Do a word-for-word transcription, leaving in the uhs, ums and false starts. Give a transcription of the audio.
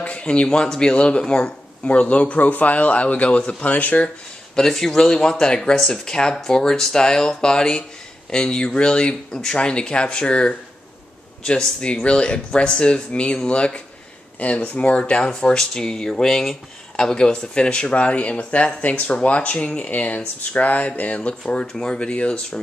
And you want to be a little bit more, more low profile, I would go with the Punisher. But if you really want that aggressive cab forward style body, and you really are trying to capture just the really aggressive, mean look, and with more downforce to your wing, I would go with the Finisher body. And with that, thanks for watching, and subscribe, and look forward to more videos from me.